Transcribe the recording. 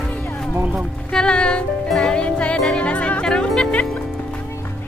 Ngomong dong. Halo, kenalin saya dari Dasan Cermin.